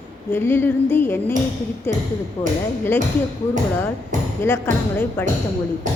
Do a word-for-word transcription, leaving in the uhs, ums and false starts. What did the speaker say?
எள்ளிலிருந்து எண்ணெயைப் பிரித்தெடுப்பது போல இலக்கியக் கூறுகளால் இலக்கணங்களைப் படைத்த மொழி.